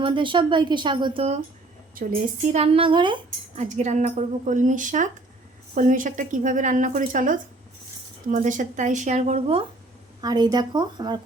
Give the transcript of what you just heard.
তোমাদের সবাইকে স্বাগত। চলে এসেছি রান্নাঘরে। আজকে রান্না করব কলমির শাক। কলমি শাকটা কীভাবে রান্না করে চলো তোমাদের সাথে তাই শেয়ার করব। আর এই দেখো আমার।